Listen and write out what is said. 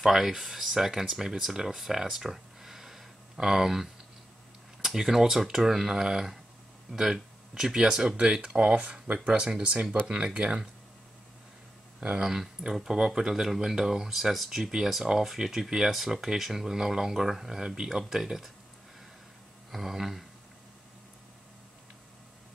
5 seconds, maybe it's a little faster. You can also turn the GPS update off by pressing the same button again. It will pop up with a little window, it says GPS off, your GPS location will no longer be updated.